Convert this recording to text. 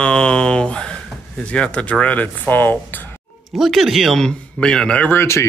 Oh, he's got the dreaded fault. Look at him being an overachiever.